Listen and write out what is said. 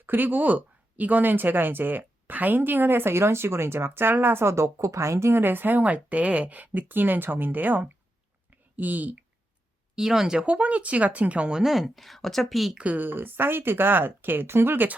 그리고 이거는 제가 이제 바인딩을 해서 이런 식으로 이제 막 잘라서 넣고 바인딩을 해서 사용할 때 느끼는 점인데요. 이런 이제 호보니치 같은 경우는 어차피 그 사이드가 이렇게 둥글게